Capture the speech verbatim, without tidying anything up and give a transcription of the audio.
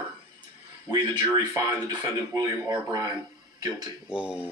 We, the jury, find the defendant William R. Bryan guilty. Whoa.